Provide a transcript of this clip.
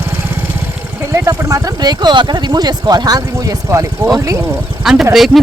వెళ్ళేటప్పుడు మాత్రం బ్రేక్ అక్కడ రిమూవ్ చేసుకోవాలి, హ్యాండ్ రిమూవ్ చేసుకోవాలి ఓన్లీ. అంటే బ్రేక్ మీద.